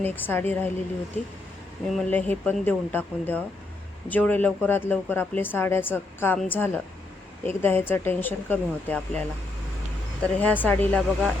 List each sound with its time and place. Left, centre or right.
0.0 s speech: centre
1.9 s speech: centre
10.4 s speech: centre